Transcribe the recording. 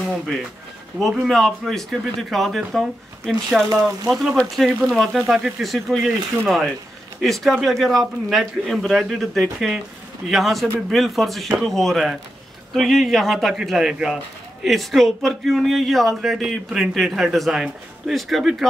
पे वो भी मैं आपको इसके भी दिखा देता हूँ इंशाल्लाह। मतलब अच्छे ही बनवाते हैं ताकि किसी को ये इशू ना आए। इसका भी अगर आप नेक एम्ब्रॉयडर्ड देखें, यहाँ से भी बिल फर्ज शुरू हो रहा है तो ये यहाँ तक जाएगा। इसके ऊपर क्यों नहीं है, ये ऑलरेडी प्रिंटेड है डिज़ाइन, तो इसका भी।